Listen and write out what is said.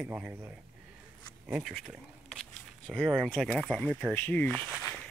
On here though. Interesting. So here I am thinking I found me a pair of shoes.